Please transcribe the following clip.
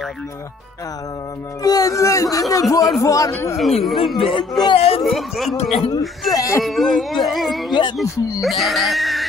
Phone, phone.